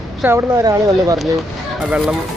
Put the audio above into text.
പക്ഷെ അവിടെ നിന്ന് ഒരാൾ വന്ന് പറഞ്ഞു ആ വെള്ളം.